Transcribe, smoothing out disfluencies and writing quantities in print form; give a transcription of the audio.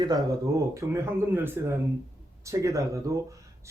에다가도 경매 황금열쇠라는 책에다가도.